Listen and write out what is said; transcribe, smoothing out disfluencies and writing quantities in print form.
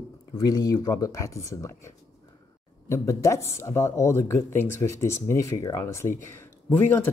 Really Robert Pattinson-like. But that's about all the good things with this minifigure, honestly. Moving on to